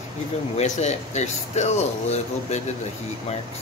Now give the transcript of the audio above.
Even with it, there's still a little bit of the heat marks.